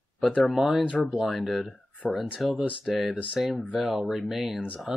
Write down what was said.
But their minds were blinded, for until this day the same veil remains